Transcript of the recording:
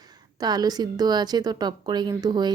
তো আলু সিদ্ধ আছে, তো টপ করে কিন্তু হয়ে।